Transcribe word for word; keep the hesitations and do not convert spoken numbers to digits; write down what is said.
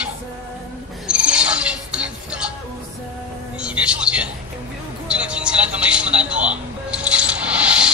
十二点看你的了。你的数据，这个听起来可没什么难度啊。